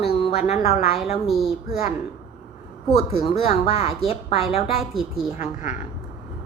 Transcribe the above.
หนึ่งวันนั้นเราไลฟ์แล้วมีเพื่อน พูดถึงเรื่องว่าเย็บไปแล้วได้ถี่ๆห่างๆ